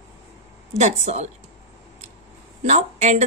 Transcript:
That's all. Now end.